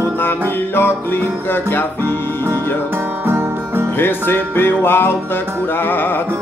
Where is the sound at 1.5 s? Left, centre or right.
Left.